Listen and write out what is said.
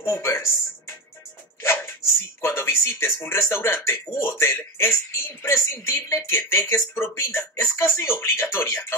Ubers. Sí, cuando visites un restaurante u hotel es imprescindible que dejes propina. Es casi obligatoria.